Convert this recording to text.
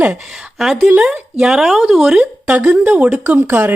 அதில் யாராவது ஒரு தகுந்த ஒடுக்கும் காரணி.